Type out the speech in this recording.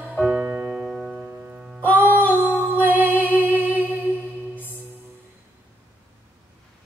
Always.